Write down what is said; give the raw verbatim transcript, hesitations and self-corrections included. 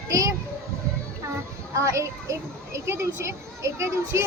ते एक एक एके दिवशी एके दिवशी.